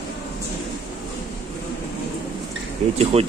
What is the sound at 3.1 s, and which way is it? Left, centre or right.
Speech, right.